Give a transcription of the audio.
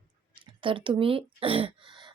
तर तुम्ही.